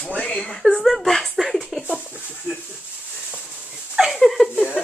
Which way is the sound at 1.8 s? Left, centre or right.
Right.